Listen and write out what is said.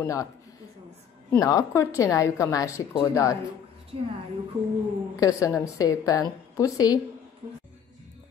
Na, akkor csináljuk a másik oldalt. Csináljuk, csináljuk. Hú. Köszönöm szépen. Puszi!